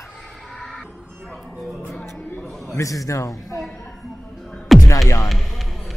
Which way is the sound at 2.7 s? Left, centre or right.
Left.